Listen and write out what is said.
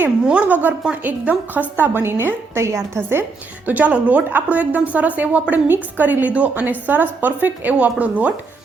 મોણ વગર પણ એકદમ ખસ્તા બનીને તૈયાર થશે. તો ચાલો, લોટ આપણો એકદમ સરસ એવો આપણે મિક્સ કરી લીધો અને સરસ પરફેક્ટ એવો આપણો લોટ.